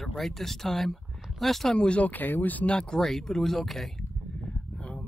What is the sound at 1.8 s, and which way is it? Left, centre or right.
Speech, centre.